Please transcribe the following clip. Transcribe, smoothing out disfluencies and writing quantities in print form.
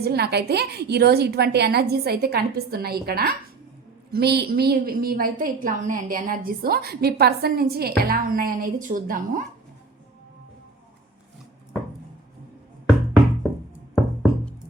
నాకైతే ఈరోజు ఇటువంటి ఎనర్జీస్ అయితే కనిపిస్తున్నాయి ఇక్కడ. మీవైతే ఇట్లా ఉన్నాయండి ఎనర్జీస్. మీ పర్సన్ నుంచి ఎలా ఉన్నాయి అనేది చూద్దాము.